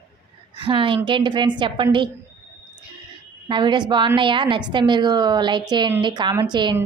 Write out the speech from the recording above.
ఇంకేంటి ఫ్రెండ్స్ చెప్పండి, నా వీడియోస్ బాగున్నాయా? నచ్చితే మీరు లైక్ చేయండి, కామెంట్ చేయండి.